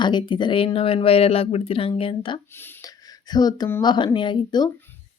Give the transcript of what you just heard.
ಹಾಗೆತ್ತಿದ್ದಾರೆ, ಏನು ನಾವೇನು ವೈರಲ್ ಆಗಿಬಿಡ್ತೀರ ಹಂಗೆ ಅಂತ. ಸೊ ತುಂಬ ಫನ್ನಿಯಾಗಿತ್ತು.